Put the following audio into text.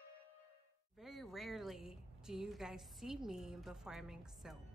Very rarely do you guys see me before I make soap.